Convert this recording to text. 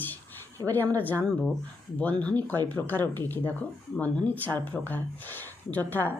এবারে আমরা জানব বন্ধনী কয় প্রকার ও কী কী। দেখো, বন্ধনী চার প্রকার, যথা।